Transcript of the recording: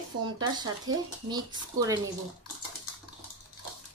ফোমটার সাথে মিক্স করে নিব।